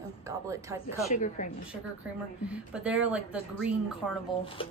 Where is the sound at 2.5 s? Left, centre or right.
Centre.